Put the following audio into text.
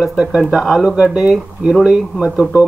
ಬಳಸ್ತಕ್ಕಂಥ ಆಲೂಗಡ್ಡೆ, ಈರುಳ್ಳಿ ಮತ್ತು.